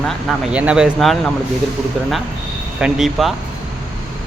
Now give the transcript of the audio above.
நாம் என்ன பேசினாலும் நம்மளுக்கு எதிர் கொடுக்குறோன்னா கண்டிப்பாக.